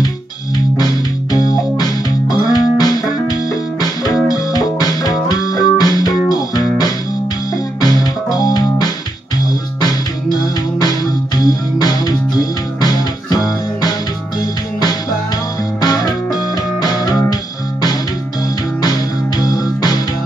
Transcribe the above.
I was thinking out on a dream. I was dreaming about something I was thinking about. I was wondering what it was, what I